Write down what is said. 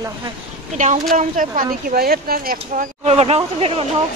নহয়। এই ডাঙৰ ফুলৰ গামোচা পালি কিবা ইয়াত তাত 100 টকা। বন্ধ কৰচোন, সেইটো বন্ধ।